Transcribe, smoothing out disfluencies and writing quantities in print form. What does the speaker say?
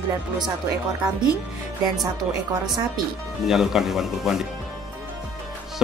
91 ekor kambing dan 1 ekor sapi. Menyalurkan hewan kurban.